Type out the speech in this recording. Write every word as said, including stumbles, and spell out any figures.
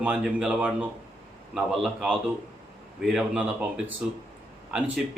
మాంద్యం గలవాడును, నా వల్ల కాదు, వేరెవరినైనా పంపించు అని చెప్పి.